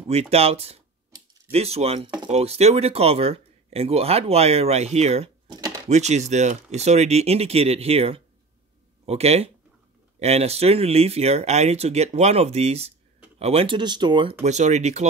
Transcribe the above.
Without this one, or stay with the cover and go hardwire right here, which is it's already indicated here. Okay, and a strain relief here. I need to get one of these. I went to the store, but it's already closed.